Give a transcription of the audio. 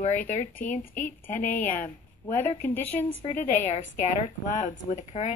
13th, 8:10 a.m. Weather conditions for today are scattered clouds with a current